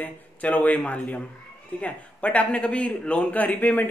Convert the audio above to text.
चलो वही मान लिया हम, ठीक है। बट आपने कभी लोन का रिपेमेंट